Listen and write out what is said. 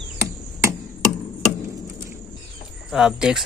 तो आप देख।